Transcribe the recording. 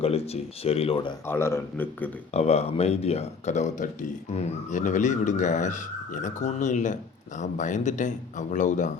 கழிச்சு ஷெரிலோட அலறல் நிக்குது. அவ அமைதியா கதவை தட்டி, என்னை வெளியே விடுங்க ஆஷ், எனக்கு ஒன்றும் இல்லை, நான் பயந்துட்டேன் அவ்வளவுதான்.